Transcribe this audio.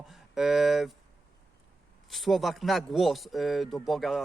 w słowach na głos do Boga.